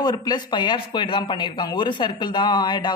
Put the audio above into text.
ஒரு plus pi r square தான் பண்ணியிருக்காங்க. ஒரு சர்க்கிள் தான் ஆட்.